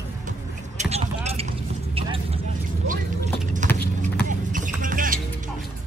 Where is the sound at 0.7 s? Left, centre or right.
Centre.